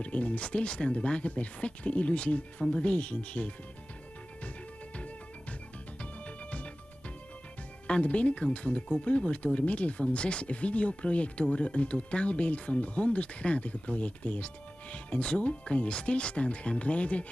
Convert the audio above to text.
In een stilstaande wagen perfecte illusie van beweging geven. Aan de binnenkant van de koepel wordt door middel van 6 videoprojectoren een totaalbeeld van 100 graden geprojecteerd. En zo kan je stilstaand gaan rijden.